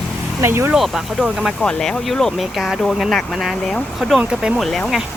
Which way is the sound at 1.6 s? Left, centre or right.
Centre.